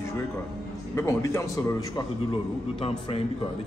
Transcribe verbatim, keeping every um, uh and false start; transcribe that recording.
Jouer quoi. Mais bon, li ci am solo, je crois que du loolu, du time frame bi quoi. Li.